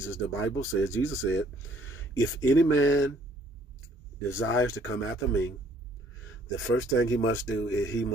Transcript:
The Bible says, Jesus said, if any man desires to come after me, the first thing he must do is he